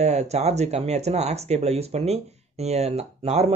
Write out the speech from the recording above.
Charge கம்மியாச்சுன்னா aux கேபிளை use பண்ணி நீங்கள் normal.